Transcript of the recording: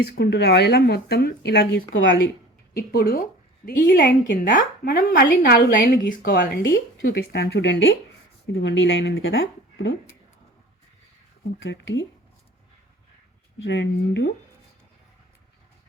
గీసుకుంటూ రావాలి. ఇలా మొత్తం ఇలా గీసుకోవాలి. ఇప్పుడు ఈ లైన్ కింద మనం మళ్ళీ 4 లైన్లు గీసుకోవాలండి. చూపిస్తాను చూడండి. ఇదిగోండి ఈ లైన్ ఉంది కదా. ఇప్పుడు 1 2.